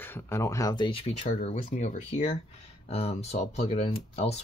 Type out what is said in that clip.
I don't have the HP charger with me over here, so I'll plug it in elsewhere.